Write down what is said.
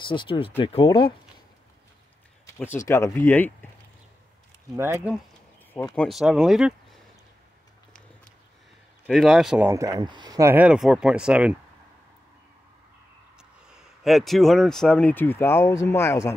Sister's Dakota, which has got a V8 Magnum, 4.7 liter. They last a long time. I had a 4.7. Had 272,000 miles on.